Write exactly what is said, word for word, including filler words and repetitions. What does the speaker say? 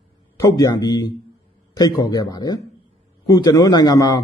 ထုတ်ပြန်ပြီးဖိတ်ခေါ်ခဲ့ပါတယ်။ခုကျွန်တော်တို့နိုင်ငံမှာ။